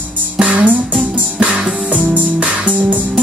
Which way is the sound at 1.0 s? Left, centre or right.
Right.